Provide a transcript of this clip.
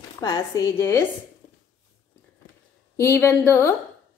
Passages. Even though.